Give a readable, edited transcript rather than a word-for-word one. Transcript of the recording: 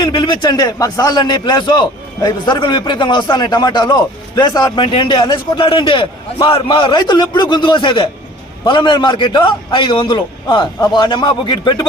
పిలిపించండి, మాకు సార్లండి ప్లేసు, సరుకులు విపరీతంగా వస్తాయి టమాటాలు, ప్లేస్ అలాట్మెంట్ ఏంటి అనేసి కొట్లాడండి. మా రైతులు ఎప్పుడు గుంతు కోసేదే. పలమనేరు మార్కెట్ 500 మా పెట్టుబడి.